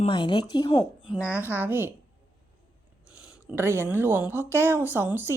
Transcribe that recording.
หมายเลขที่ 6 นะคะพี่ เหรียญหลวงพ่อแก้ว